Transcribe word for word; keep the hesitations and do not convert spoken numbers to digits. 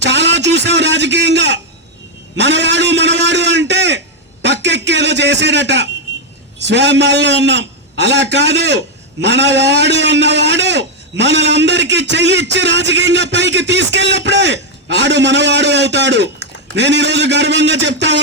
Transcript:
చాలా చూసాం రాజకీయంగా. మనవాడు మనవాడు అంటే పక్కెక్కేదో చేసేడట, స్వామాల్లో ఉన్నాం. అలా కాదు, మనవాడు అన్నవాడు మనలందరికీ చెయ్యిచ్చి రాజకీయంగా పైకి తీసుకెళ్ళినప్పుడే ఆడు మనవాడు అవుతాడు. నేను ఈరోజు గర్వంగా చెప్తా.